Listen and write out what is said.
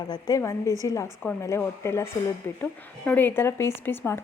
ಆಗುತ್ತೆ. ಒಂದು ವಿಸಿಲ್ ಹಾಕ್ಸ್ಕೊಂಡ್ಮೇಲೆ ಹೊಟ್ಟೆಲ್ಲ ಸುಲಿದ್ಬಿಟ್ಟು ನೋಡಿ ಈ ಥರ ಪೀಸ್ ಪೀಸ್.